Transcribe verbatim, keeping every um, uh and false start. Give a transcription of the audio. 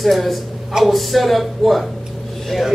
Says, I will set up what?